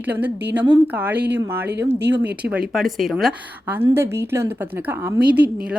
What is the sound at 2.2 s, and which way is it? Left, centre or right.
Speech, right.